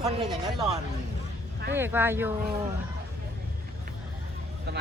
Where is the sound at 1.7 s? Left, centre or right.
Centre.